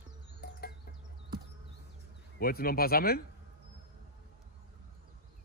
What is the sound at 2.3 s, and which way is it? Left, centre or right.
Speech, left.